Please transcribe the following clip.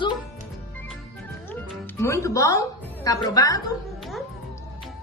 Muito bom? Tá aprovado?